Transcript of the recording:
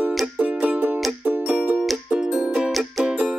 (no speech)